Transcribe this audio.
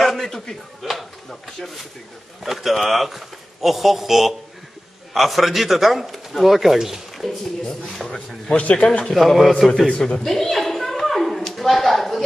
Пещерный тупик. Да, пещерный тупик, да. Так. Охо-хо. Афродита там? Ну а как же? Может, тебе камешки Там тупик. понабрасывать отсюда? Да нет, нормально. Хватает. Вот.